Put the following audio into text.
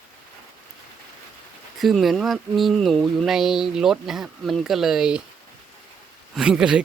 คือเหมือนว่ามีหนูอยู่ในรถนะฮะมันก็เลย